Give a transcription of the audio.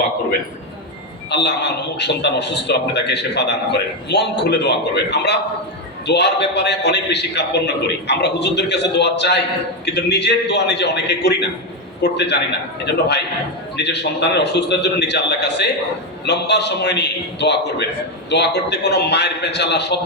করবেন। আল্লাহ আমার অমুক সন্তান অসুস্থ, আপনি তাকে শেফা দান করেন। মন খুলে দোয়া করবেন। আমরা দোয়ার ব্যাপারে অনেক বেশি কার্পণ্য করি। আমরা হুজুরদের কাছে দোয়া চাই, কিন্তু নিজের দোয়া নিজে অনেকে করি না, করতে জানি না। এজন্য ভাই, নিজের সন্তানের অসুস্থতার জন্য নিজে আল্লাহর কাছে লম্বা সময় নিয়ে দোয়া করবেন। দোয়া করতে কোনো মায়ের পেঁচালা শব্দ।